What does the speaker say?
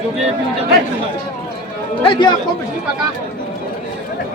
এই দিয়া কম বেশি টাকা।